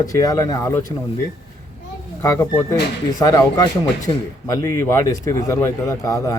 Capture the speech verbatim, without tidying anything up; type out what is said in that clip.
చేయాలనే ఆలోచన ఉంది. కాకపోతే ఈసారి అవకాశం వచ్చింది, మళ్ళీ ఈ ward ST reserve అవుతుందా కాదా.